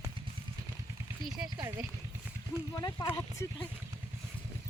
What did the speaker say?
কি শেষ করবে? মনে পাড়াচ্ছি তাই।